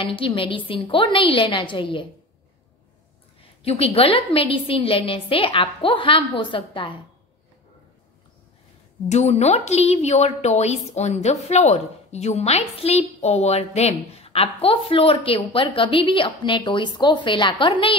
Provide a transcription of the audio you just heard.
यानी कि मेडिसिन को नहीं लेना चाहिए, क्योंकि गलत मेडिसिन लेने से आपको हार्म हो सकता है। Do not leave your toys on the floor, you might slip over them. आपको फ्लोर के ऊपर कभी भी अपने टॉयज को फैलाकर नहीं।